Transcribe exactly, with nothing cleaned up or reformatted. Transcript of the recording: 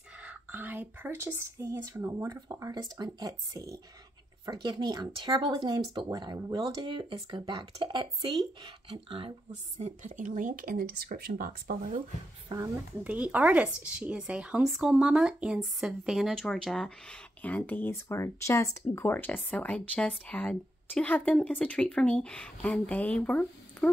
I purchased these from a wonderful artist on Etsy. Forgive me, I'm terrible with names, but what I will do is go back to Etsy and I will send, put a link in the description box below from the artist. She is a homeschool mama in Savannah, Georgia, and these were just gorgeous. So I just had to have them as a treat for me, and they were, were